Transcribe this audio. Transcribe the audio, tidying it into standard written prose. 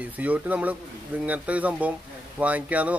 CO2 നമ്മൾ ഇങ്ങനത്തെ ഒരു സംഭവം വാങ്ങിക്കാന്ന്.